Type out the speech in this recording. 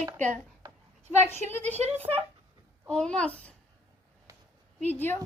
Dakika. Bak şimdi düşürürsen olmaz. Video.